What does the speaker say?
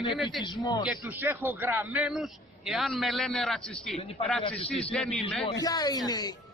Γίνεται και τους έχω γραμμένους εάν με λένε ρατσιστή. Ρατσιστής δεν είμαι. Ποια είναι